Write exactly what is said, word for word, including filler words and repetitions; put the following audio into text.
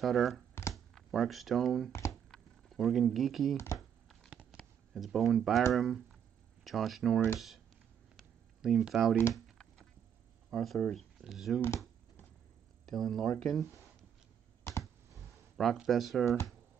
Sutter, Mark Stone, Morgan Geekie, it's Bowen Byram, Josh Norris, Liam Foudy, Arthur Zub, Dylan Larkin, Brock Boeser,